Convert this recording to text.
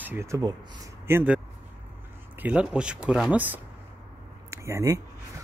Свет i bor. Endi kelar, ochib ko'ramiz. Ya'ni.